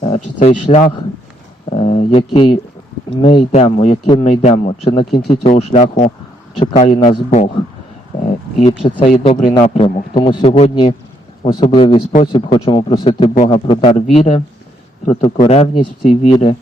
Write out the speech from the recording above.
Чи цей шлях, який ми йдемо, яким ми йдемо, чи на кінці цього шляху чекає нас Бог, і чи це є добрий напрямок. Тому сьогодні в особливий спосіб хочемо просити Бога про дар віри, про таку ревність в цій вірі.